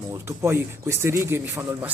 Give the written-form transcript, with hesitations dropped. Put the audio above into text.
Molto. Poi queste righe mi fanno il